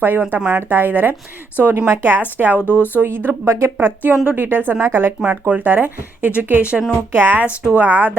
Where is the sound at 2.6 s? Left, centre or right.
Left.